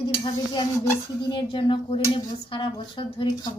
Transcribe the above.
যদি ভাবে যে আমি বেশি দিনের জন্য করে নেব, সারা বছর ধরে খাবো।